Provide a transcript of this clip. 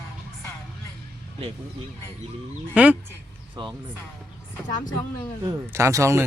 เลขอุ้งอิงให้อีหลี หึ 21 321 เออ 321